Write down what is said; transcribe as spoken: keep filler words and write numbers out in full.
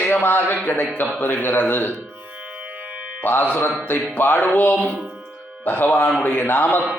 நிச்சயமாக கிடைக்கப் பெறுகிறது. பாசுரத்தை பாடுவோம், பகவானுடைய நாம.